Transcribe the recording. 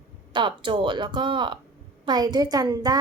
ตอบโจทย์แล้วก็ไปด้วยกันได้